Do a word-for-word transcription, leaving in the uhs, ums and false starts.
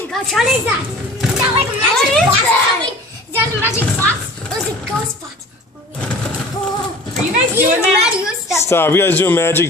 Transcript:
Gosh, what is that? Is that like a magic box or something? Is that a magic box or is it ghost box? Oh, Are you guys doing that? Stop. You guys doing magic?